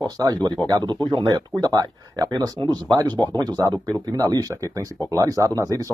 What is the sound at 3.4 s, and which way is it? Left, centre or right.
Speech, right.